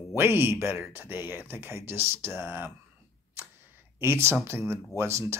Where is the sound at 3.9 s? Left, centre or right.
Right.